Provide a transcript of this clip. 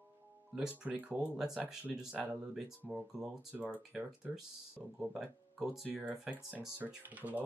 Looks pretty cool. Let's actually just add a little bit more glow to our characters. So go back, go to your effects and search for glow.